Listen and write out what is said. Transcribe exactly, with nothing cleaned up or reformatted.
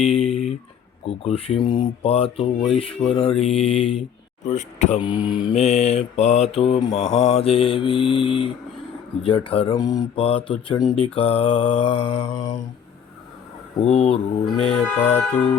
ಕುಕುಷಿಂ ಪಾತು ವೈಶ್ವನರಿ. ಪೃಷ್ಠಂ ಮೇ ಪಾತು ಮಹಾದೇವಿ, ಜಠರಂ ಪಾತು ಚಂಡಿಕಾ. ಊರು ಮೇ ಪಾತು.